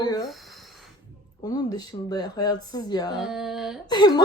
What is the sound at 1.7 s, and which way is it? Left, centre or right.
A woman's voice, centre.